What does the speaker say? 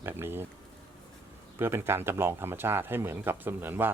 แบบนี้ เพื่อเป็นการจำลองธรรมชาติให้เหมือนกับเสมือนว่า